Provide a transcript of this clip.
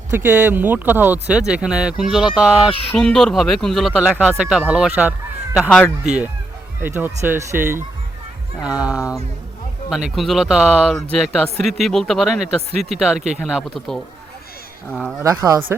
থেকে মোট কথা হচ্ছে যে এখানে কুঞ্জলতা সুন্দরভাবে কুঞ্জলতা লেখা আছে একটা ভালোবাসার একটা হার্ট দিয়ে। এটা হচ্ছে সেই মানে কুঞ্জলতার যে একটা স্মৃতি বলতে পারেন, এটা স্মৃতিটা আর কি এখানে আপাতত রাখা আছে।